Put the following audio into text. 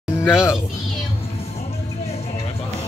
No.